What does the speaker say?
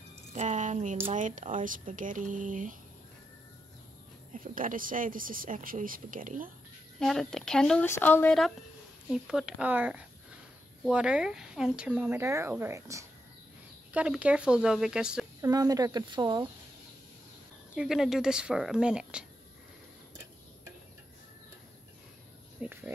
Then we light our spaghetti. I forgot to say this is actually spaghetti. Now that the candle is all lit up, we put our water and thermometer over it. You got to be careful though, because the thermometer could fall. You're going to do this for a minute. Wait for it.